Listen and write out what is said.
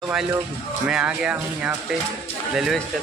तो भाई लोग मैं आ गया हूँ यहाँ पे रेलवे स्टेशन।